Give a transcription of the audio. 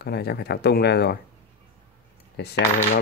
Con này chắc phải tháo tung ra rồi để xem nó.